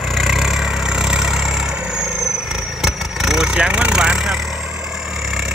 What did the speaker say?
โอ้ เสียงมันหวานครับ